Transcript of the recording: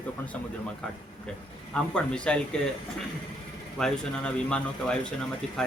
તો પણ સમુદ્રમાં ખાબકે. આમ પણ મિસાઇલ કે વાયુસેનાના વિમાનો કે વાયુસેનામાંથી.